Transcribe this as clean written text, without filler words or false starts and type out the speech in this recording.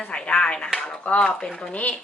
ใส่ได้นะคะ แล้วก็เป็นตัวนี้